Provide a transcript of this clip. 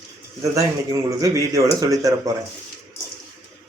இதை தான் இன்றைக்கி உங்களுக்கு வீடியோவில் சொல்லித்தர போகிறேன்.